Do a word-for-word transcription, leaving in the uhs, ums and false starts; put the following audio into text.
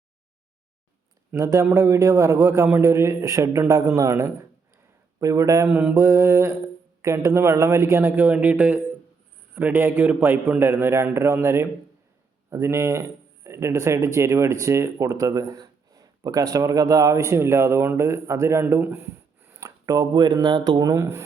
ഇന്നത്തെ നമ്മുടെ വീഡിയോ വിറക് വെക്കാൻ വേണ്ടി ഒരു ഷെഡ് ഉണ്ടാക്കുന്നതാണ്. അപ്പോൾ ഇവിടെ മുമ്പ് കിണറ്റിൽ നിന്ന് വെള്ളം വലിക്കാനൊക്കെ വേണ്ടിയിട്ട് റെഡിയാക്കിയ ഒരു പൈപ്പ് ഉണ്ടായിരുന്നു, രണ്ടര ഒന്നരയും അതിന് രണ്ട് സൈഡും ചെരുവടിച്ച് കൊടുത്തത്. അപ്പോൾ കസ്റ്റമർക്ക് അത് ആവശ്യമില്ല, അതുകൊണ്ട് അത് രണ്ടും ടോപ്പ് വരുന്ന തൂണും.